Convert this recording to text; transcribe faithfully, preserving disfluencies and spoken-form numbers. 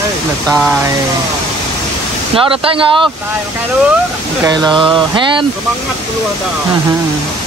Datai. Ngau datai ngau. Datai makan dulu. Makan lo. Hand. Semangat keluar dah.